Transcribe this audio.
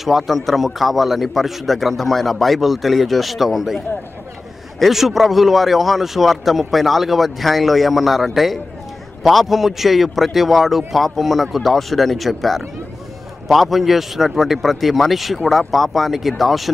స్వాతంత్రము కావాలని పరిశుద్ధ గ్రంథమైన బైబిల్ తెలియజేస్తూ ఉంది. యేసు ప్రభువులు వారి యోహాను సువార్త 34వ అధ్యాయంలో ఏమన్నారంటే, పాపము చేయు ప్రతివాడు పాపమునకు దాసుడని చెప్పారు. పాపం చేస్తున్నటువంటి ప్రతి మనిషి కూడా పాపానికి దాసు.